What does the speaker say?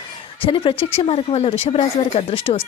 శని ప్రత్యక్ష మార్గం వల్ల వృషభ రాశి వారికి అదృష్టం వస్తుంది.